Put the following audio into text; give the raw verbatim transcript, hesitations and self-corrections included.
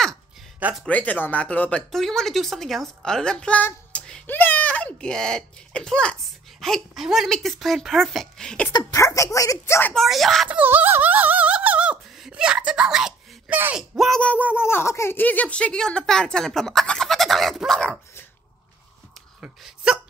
That's great and all, Macalo, but don't you want to do something else other than plan? No, I'm good. And plus, I, I want to make this plan perfect. It's the perfect way to do it, Mario. You have to, you have to believe me. Whoa, whoa, whoa, whoa, whoa. Okay, easy. I'm shaking on the fat Italian plumber. I'm not the fat Italian plumber. So,